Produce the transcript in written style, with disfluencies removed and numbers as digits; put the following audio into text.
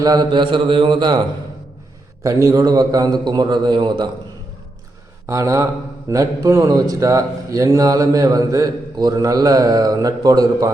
இல்லாத பேசுகிறது இவங்க தான், கண்ணீரோடு உக்காந்து குமுறுறதும் இவங்க தான். ஆனால் நட்புன்னு ஒன்று வச்சுட்டா என்னாலுமே வந்து ஒரு நல்ல நட்போடு இருப்பாங்க.